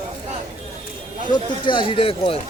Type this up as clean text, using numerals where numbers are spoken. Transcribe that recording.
70 টাকা 80 টাকা কয়।